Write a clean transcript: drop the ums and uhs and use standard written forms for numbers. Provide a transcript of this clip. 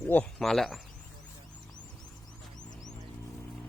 โอ้มาแล้ว